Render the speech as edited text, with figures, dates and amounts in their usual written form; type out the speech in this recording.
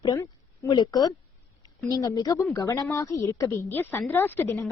அப்புறம் உங்களுக்கு நீங்க மிகவும் கவனமாக இருக்க வேண்டிய சந்திராஷ்ட தினங்கள்.